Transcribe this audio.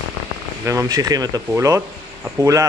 וממשיכים את הפעולות. הפעולה